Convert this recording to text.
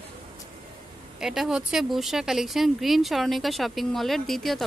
এটা হচ্ছে বুশরা collection, green স্মরণিকা shopping মলের দ্বিতীয় তলা।